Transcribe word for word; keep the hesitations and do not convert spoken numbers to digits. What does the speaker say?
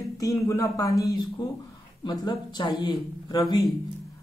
तीन गुना पानी इसको मतलब चाहिए रबी।